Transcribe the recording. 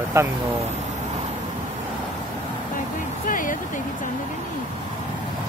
Tang o. Tai kui chai ya tu tei ki chan de ni.